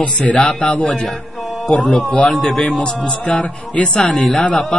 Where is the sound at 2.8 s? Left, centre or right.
Left.